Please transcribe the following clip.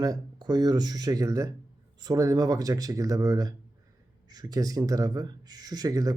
Koyuyoruz şu şekilde. Sol elime bakacak şekilde böyle. Şu keskin tarafı. Şu şekilde.